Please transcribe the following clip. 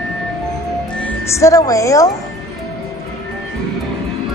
Is that a whale?